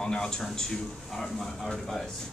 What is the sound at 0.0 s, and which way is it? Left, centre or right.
A man's voice, centre.